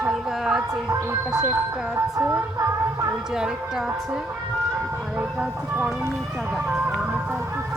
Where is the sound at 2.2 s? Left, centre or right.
Right.